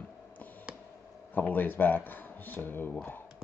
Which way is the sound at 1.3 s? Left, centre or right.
Left.